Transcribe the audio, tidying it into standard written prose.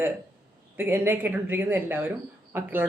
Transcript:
എന്നെ കേട്ടുകൊണ്ടിരിക്കുന്ന എല്ലാവരും മക്കളോട്.